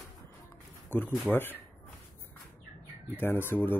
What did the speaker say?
Gurkuk var. Bir tanesi burada.